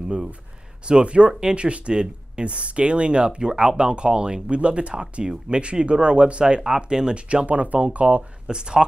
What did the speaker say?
Move. So if you're interested in scaling up your outbound calling, we'd love to talk to you. Make sure you go to our website, opt in, let's jump on a phone call. Let's talk.